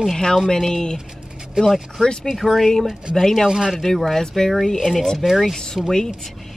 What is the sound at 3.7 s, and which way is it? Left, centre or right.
A woman's voice, centre.